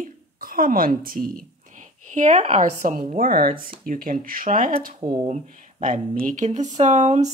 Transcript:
Common T. Here are some words you can try at home by making the sounds.